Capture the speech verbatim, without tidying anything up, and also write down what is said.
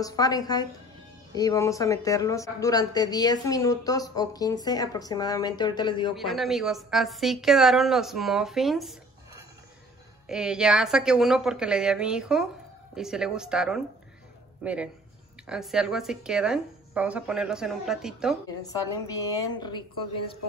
Fahrenheit y vamos a meterlos durante diez minutos o quince aproximadamente. Ahorita les digo. Miren, amigos, así quedaron los muffins. Eh, ya saqué uno porque le di a mi hijo y se le gustaron. Miren, así algo así quedan. Vamos a ponerlos en un platito. Miren, salen bien ricos, bien esponjosos.